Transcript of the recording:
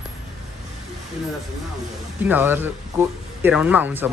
3000को एराउन्डमा आउँछ।